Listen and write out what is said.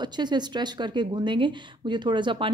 अच्छे से स्ट्रेच करके गूंदेंगे। मुझे थोड़ा सा पानी।